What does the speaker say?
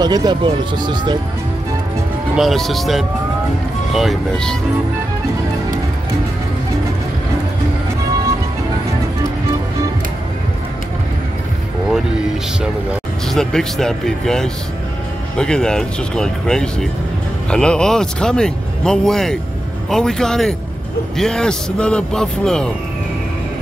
Get that bonus, assistant. Come on, assistant. Oh, you missed. 47. This is the big stampede, guys. Look at that. It's just going crazy. I love. Oh, it's coming. No way. Oh, we got it. Yes, another buffalo.